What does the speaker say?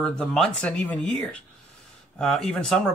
the months and even years. Even some